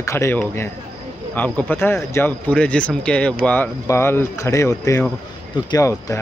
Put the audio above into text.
खड़े हो गए हैं। आपको पता है जब पूरे जिस्म के बाल खड़े होते हो तो क्या होता है?